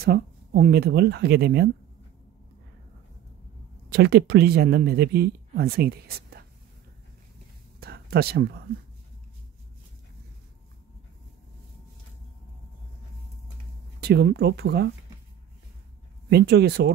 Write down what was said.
그래서 옥매듭을 하게 되면 절대 풀리지 않는 매듭이 완성이 되겠습니다. 자, 다시 한번 지금 로프가 왼쪽에서